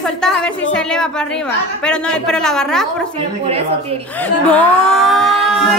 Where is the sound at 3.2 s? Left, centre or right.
Right.